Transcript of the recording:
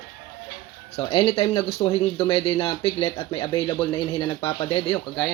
So anytime na gustuhin dumede ng piglet at may available na inahin na nagpapadede, yung kagaya